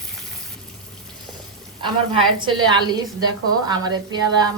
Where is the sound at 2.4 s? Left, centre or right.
Centre.